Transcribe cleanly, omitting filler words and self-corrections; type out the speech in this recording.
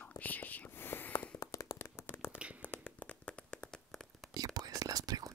Jeje. Y pues las preguntas.